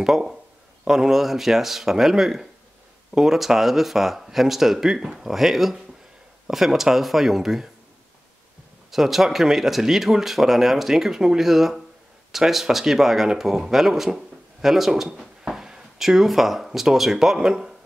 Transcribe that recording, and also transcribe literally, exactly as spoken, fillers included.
Helsingborg og hundrede og halvfjerds fra Malmø, otteogtredive fra Halmstad by og havet og femogtredive fra Ljungby. Så tolv kilometer til Lidhult, hvor der er nærmest indkøbsmuligheder, tres fra skibakkerne på Vallåsen, Hallandsåsen, tyve fra den store sø Bolmen.